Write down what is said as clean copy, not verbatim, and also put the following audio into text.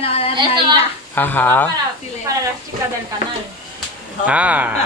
Esto va para las chicas del canal. Ah.